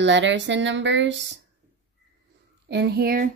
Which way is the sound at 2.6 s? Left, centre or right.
Right.